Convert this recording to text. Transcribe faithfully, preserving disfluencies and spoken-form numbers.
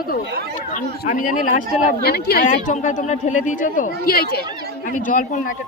আমি জানি লাস্টে লাভ। কেন, কি হয়েছে? এক চমকা তোমরা ঠেলে দিয়েছো তো। কি হয়েছে? আমি জল ফল নাকে।